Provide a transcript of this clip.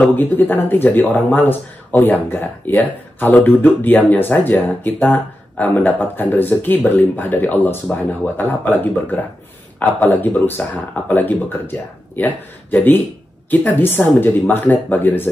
Begitu kita nanti jadi orang malas. Oh ya enggak ya. Kalau duduk diamnya saja kita mendapatkan rezeki berlimpah dari Allah Subhanahu wa taala, apalagi bergerak, apalagi berusaha, apalagi bekerja ya. Jadi kita bisa menjadi magnet bagi rezeki.